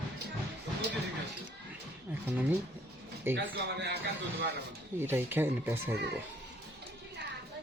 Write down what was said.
এখন আমি এই রাইখা এনে পেঁচাই দেব।